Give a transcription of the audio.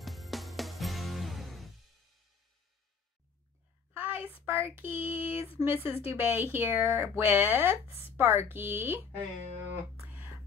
Hi, Sparkies! Mrs. Dubay here with Sparky. Hello.